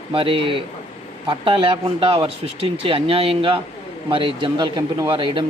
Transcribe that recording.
మరి పట్టా లేకుండా వారు సృష్టించి అన్యాయంగా మరి జిందాల్ కంపెనీ వారు వేయడం.